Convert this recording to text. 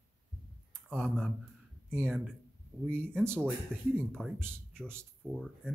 on them. And we insulate the heating pipes just for